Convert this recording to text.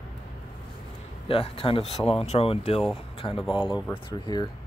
Yeah, kind of cilantro and dill kind of all over through here.